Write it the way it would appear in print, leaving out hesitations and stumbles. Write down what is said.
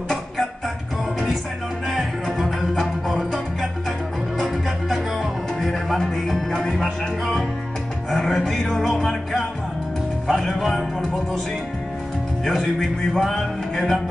Toca taco, dicen los negros con el tambor, toca taco, viene Mandinga, viva Changó. El retiro lo marcaban para llevarlo al Potosí, y así mismo iban quedando.